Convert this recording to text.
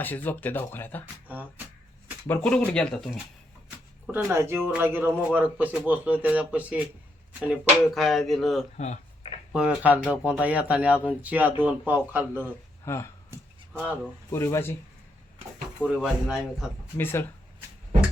अशी झोपते दवाखान्यात हा? हा. बरं, कुठं कुठे गेलता तुम्ही? कुठं नाही, जेऊरला गेलो, मुबारक पशी बसलो त्याच्यापाशी आणि पोहे खायला दिलं. पोहे खाल्लं, पुन्हा येताना अजून चिया दोन पाव खाल्लं. आलो. पुरी भाजी? पुरी भाजी नाही मी खात. मिसळ.